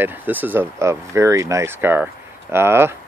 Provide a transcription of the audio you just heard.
This is a very nice car.